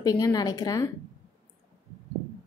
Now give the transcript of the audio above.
நினைக்கிறேன்.